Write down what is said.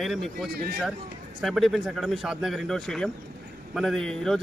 నేను మీ coach Giri sir, Sniper Defence Academy, Shadnagar indoor stadium. మనది ఈరోజు.